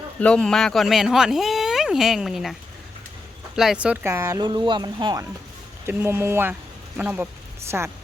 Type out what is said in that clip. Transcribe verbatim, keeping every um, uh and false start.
ลมมาก่อนแม่นฮ้อนแฮงแฮงมื้อนี้นะ ไลฟ์สดกะรัวๆมันฮ้อน จนมัวๆมันฮ้อนแบบสัตว์